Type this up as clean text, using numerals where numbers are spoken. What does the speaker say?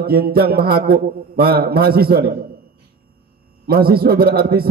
Jenjang mahasiswa nih. Mahasiswa berarti.